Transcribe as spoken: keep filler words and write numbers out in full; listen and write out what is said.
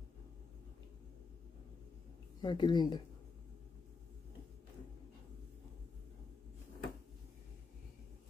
Olha que linda.